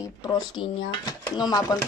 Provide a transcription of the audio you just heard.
Prostii în ea. Numai pentru